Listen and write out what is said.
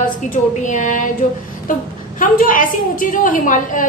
की चोटी हैं जो, तो हम जो ऐसी ऊंची जो हिमालय।